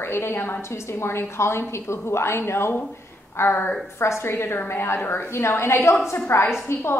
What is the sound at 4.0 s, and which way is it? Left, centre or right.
A woman's voice, left.